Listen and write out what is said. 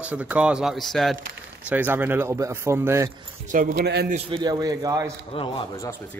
So the cars, like we said, so he's having a little bit of fun there. So we're going to end this video here, guys. I don't know why, but he's asked me to